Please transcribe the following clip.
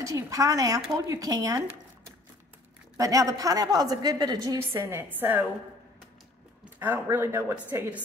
Pineapple, you can. But now the pineapple has a good bit of juice in it, so I don't really know what to tell you to